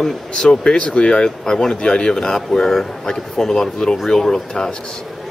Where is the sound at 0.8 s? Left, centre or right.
Left; by 4.4 s centre.